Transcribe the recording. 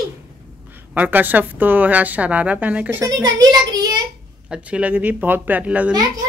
और कशफ तो आज शरारा पहना है। कशफ गंदी लग रही है, अच्छी लग रही है, बहुत प्यारी लग रही है।